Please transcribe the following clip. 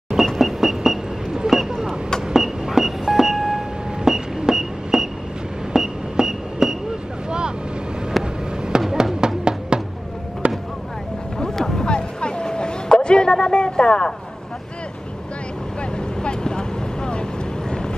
57メーター。